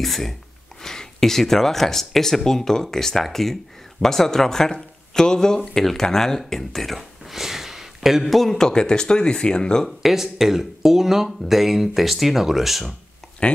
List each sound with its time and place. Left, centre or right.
0.0 s speech: centre
9.8 s speech: centre
13.4 s speech: left